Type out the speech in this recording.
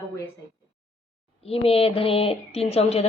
बघूया साहित्य. ही मी धने 3 चमचे.